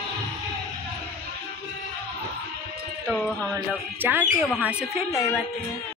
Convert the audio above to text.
तो हम लोग जाके वहाँ से फिर लाइव आते हैं।